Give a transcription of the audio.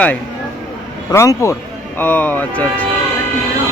রংপুর। ও আচ্ছা আচ্ছা।